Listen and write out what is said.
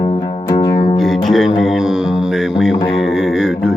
Gecenin nemi mi?